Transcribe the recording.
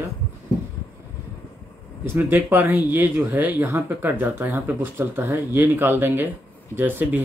इसमें देख पा रहे हैं ये जो है यहाँ पे कट जाता है, यहाँ पे बुश चलता है, ये निकाल देंगे जैसे भी।